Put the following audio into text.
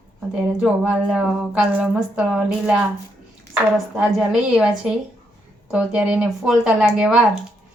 અત્યારે જો વાલ કાલ મસ્ત લીલા સરસ તાજા લઈ આવ્યા છે, તો અત્યારે એને ફોલતા લાગે વાર.